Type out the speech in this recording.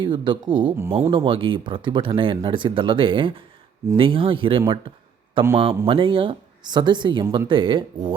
ಉದ್ದಕ್ಕೂ ಮೌನವಾಗಿ ಪ್ರತಿಭಟನೆ ನಡೆಸಿದ್ದಲ್ಲದೆ ನೇಹಾ ಹಿರೇಮಠ್ ತಮ್ಮ ಮನೆಯ ಸದಸ್ಯ ಎಂಬಂತೆ.